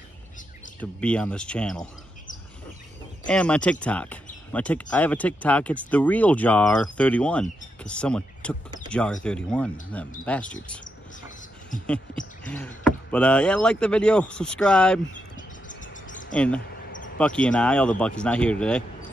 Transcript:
To be on this channel. And my TikTok. I have a TikTok. It's the real Jar 31. Because someone took Jar 31. Them bastards. But yeah, like the video, subscribe. And Bucky and I, although Bucky's not here today.